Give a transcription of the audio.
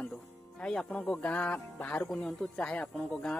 ଚାହେ ଆପଣଙ୍କ ଗାଁ ବାହାରକୁ ନିଅନ୍ତୁ, ଚାହେ ଆପଣଙ୍କ ଗାଁ।